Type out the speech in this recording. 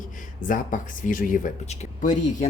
Запах свіжої випічки. Пиріг я